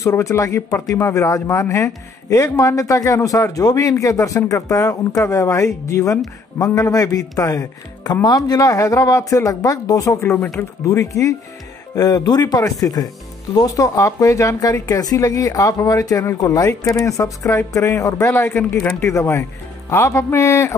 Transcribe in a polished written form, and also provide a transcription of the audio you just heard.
सुवर्चला की प्रतिमा विराजमान है। एक मान्यता के अनुसार जो भी इनके दर्शन करता है उनका वैवाहिक जीवन मंगलमय बीतता है। खम्माम जिला हैदराबाद से लगभग 200 किलोमीटर दूरी पर स्थित है। तो दोस्तों, आपको ये जानकारी कैसी लगी? आप हमारे चैनल को लाइक करें, सब्सक्राइब करें और बेल आइकन की घंटी दबाएं। आप अपने